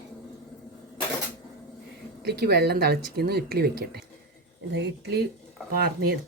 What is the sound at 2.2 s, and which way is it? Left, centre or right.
Speech, right.